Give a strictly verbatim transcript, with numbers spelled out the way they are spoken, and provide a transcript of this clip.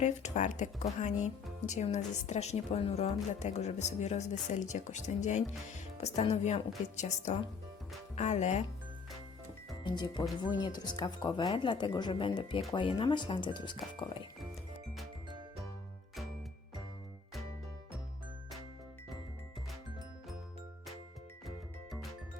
W czwartek, kochani. Dzisiaj u nas jest strasznie ponuro, dlatego żeby sobie rozweselić jakoś ten dzień, postanowiłam upiec ciasto, ale będzie podwójnie truskawkowe, dlatego że będę piekła je na maślance truskawkowej.